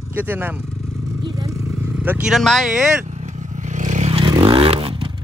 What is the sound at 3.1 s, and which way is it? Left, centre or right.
Vehicle, right.